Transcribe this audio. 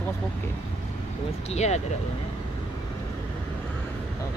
Turun sepoket. Turun sikit lah, tak ada.